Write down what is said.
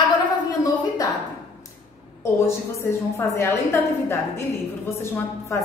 Agora vai vir a novidade. Hoje vocês vão fazer, além da atividade de livro, vocês vão fazer